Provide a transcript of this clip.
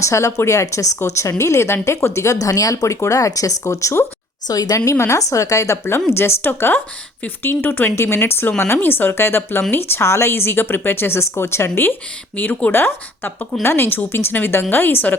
మసాలా పొడి యాడ్ చేసుకోవచ్చండి, లేదంటే కొద్దిగా ధనియాల పొడి కూడా యాడ్ చేసుకోవచ్చు. సో ఇదండి మన సొరకాయ దప్పలం. జస్ట్ ఒక 15 to 20 మినిట్స్లో మనం ఈ సొరకాయ దప్పలంని చాలా ఈజీగా ప్రిపేర్ చేసేసుకోవచ్చండి. మీరు కూడా తప్పకుండా నేను చూపించిన విధంగా ఈ సొరకాయ